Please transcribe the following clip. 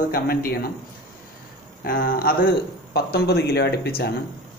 Comment ചെയ്യണം. അത് 19 kilo അടുപ്പിച്ചാണ്.